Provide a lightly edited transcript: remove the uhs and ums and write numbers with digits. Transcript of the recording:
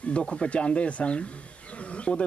دکھ پہنچاؤندے سن، اوہدے۔